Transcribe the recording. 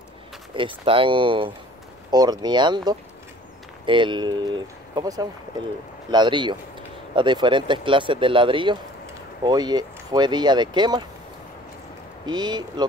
Están horneando el, ¿cómo se llama? El ladrillo. Las diferentes clases de ladrillo. Hoy fue día de quema y lo